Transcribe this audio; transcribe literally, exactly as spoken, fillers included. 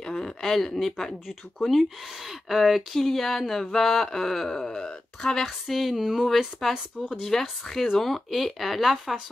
Euh, elle n'est pas du tout connue. Euh, Kylian va euh, traverser une mauvaise passe pour diverses raisons et euh, la façon